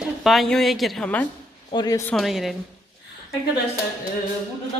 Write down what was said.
Banyoya gir hemen. Oraya sonra girelim. Arkadaşlar burada da